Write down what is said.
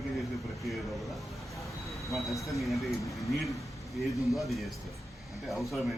చేసే ప్రక్రియలో కూడా మనం ఖచ్చితంగా ఏంటంటే నీడ్ ఏది ఉందో అది చేస్తారు. అంటే అవసరం.